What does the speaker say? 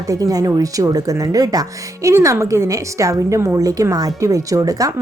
ഞാൻ ഒഴിച്ചു കൊടുക്കുന്നുണ്ട് കേട്ടോ. ഇനി നമുക്കിതിനെ സ്റ്റവിന്റെ മുകളിലേക്ക് മാറ്റി വെച്ച് കൊടുക്കാം.